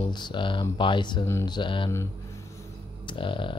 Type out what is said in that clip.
Bisons and